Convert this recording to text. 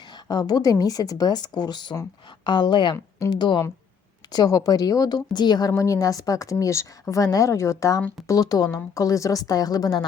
Буде місяць без курсу, але до цього періоду діє гармонійний аспект між Венерою та Плутоном, коли зростає глибина.